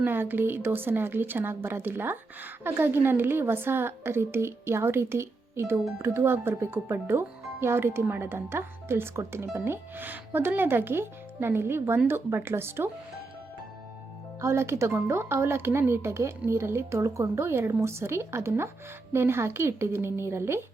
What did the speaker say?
ಆಗಲಿ ದೋಸೆನೇ ಆಗಲಿ ಚೆನ್ನಾಗಿ ಬರೋದಿಲ್ಲ. ಹಾಗಾಗಿ ನಾನಿಲ್ಲಿ ಹೊಸ ರೀತಿ ಯಾವ ರೀತಿ ಇದು ಮೃದುವಾಗಿ ಬರಬೇಕು ಪಡ್ಡು ಯಾವ ರೀತಿ ಮಾಡೋದಂತ ತಿಳಿಸ್ಕೊಡ್ತೀನಿ ಬನ್ನಿ. ಮೊದಲನೇದಾಗಿ ನಾನಿಲ್ಲಿ ಒಂದು ಬಟ್ಲಷ್ಟು ಅವಲಕ್ಕಿ ತಗೊಂಡು ಅವಲಕ್ಕಿನ ನೀಟಾಗಿ ನೀರಲ್ಲಿ ತೊಳ್ಕೊಂಡು 2-3 ಸರಿ ಅದನ್ನು ನೆನೆ ಹಾಕಿ ಇಟ್ಟಿದ್ದೀನಿ ನೀರಲ್ಲಿ.